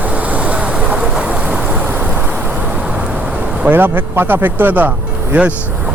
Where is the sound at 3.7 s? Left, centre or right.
Right.